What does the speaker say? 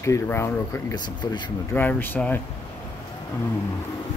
Skate around real quick and get some footage from the driver's side.